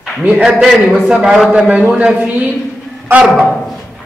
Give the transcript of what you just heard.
287 في 4.